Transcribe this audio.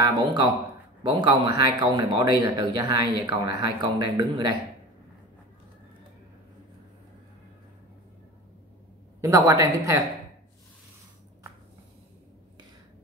4 con. 4 con mà hai con này bỏ đi là trừ cho 2, vậy còn là hai con đang đứng ở đây. Chúng ta qua trang tiếp theo.